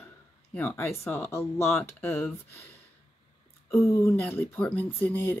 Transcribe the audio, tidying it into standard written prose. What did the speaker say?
You know, I saw a lot of, oh, Natalie Portman's in it,